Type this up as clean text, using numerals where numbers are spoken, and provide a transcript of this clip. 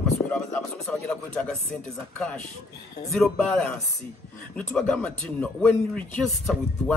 Amasomero, abasomesa bagenda kwetaaga ssente za cash, zero balance. Ne tubagamba nti nno when you register with one.